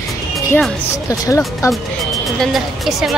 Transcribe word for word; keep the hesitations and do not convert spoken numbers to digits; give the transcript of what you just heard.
Yes, तो चलो अब अंदर।